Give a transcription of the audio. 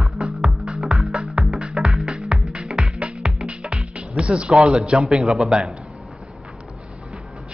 This is called a jumping rubber band.